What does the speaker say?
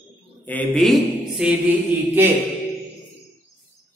A B C D E K.